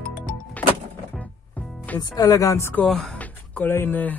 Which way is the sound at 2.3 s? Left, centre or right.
Left.